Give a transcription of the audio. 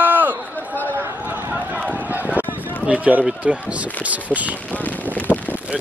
İlk yarı bitti. 0-0. Evet.